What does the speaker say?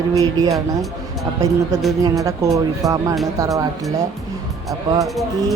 ഒരു വീഡിയോ ആണ്. അപ്പോൾ ഇന്നിപ്പോൾ ഇത് ഞങ്ങളുടെ കോഴി ഫാമാണ് തറവാട്ടിലെ. അപ്പോൾ ഈ